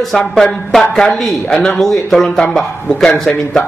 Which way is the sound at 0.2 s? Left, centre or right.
Centre.